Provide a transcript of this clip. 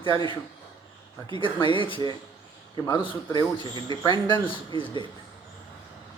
વિચારીશું. હકીકતમાં એ છે કે મારું સૂત્ર એવું છે કે dependence is death.